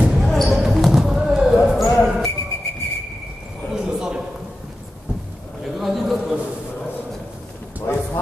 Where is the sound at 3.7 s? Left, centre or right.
Centre.